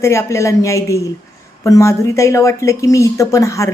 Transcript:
तरी आपल्याला न्याय देईल. पण माधुरीताईला वाटलं की मी इथं पण हारले.